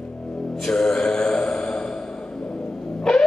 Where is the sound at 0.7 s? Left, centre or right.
Centre.